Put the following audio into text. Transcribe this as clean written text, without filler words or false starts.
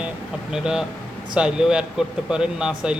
আপনারা চাইলেও অ্যাড করতে পারেন, না চাইলে।